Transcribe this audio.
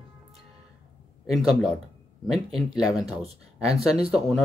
Income lord, mean in 11th house, and Sun is the owner.